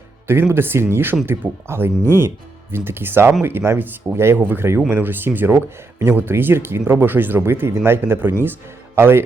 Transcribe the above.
То він буде сильнішим, типу, але ні. Він такий самий, і навіть я його виграю, у мене вже 7 зірок, в нього 3 зірки, він пробує щось зробити, він навіть мене проніс. Але.